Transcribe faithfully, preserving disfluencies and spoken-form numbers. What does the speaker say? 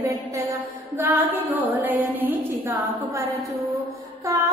పెట్టగా గాకి గోలయని చికాకు పరచు. కా.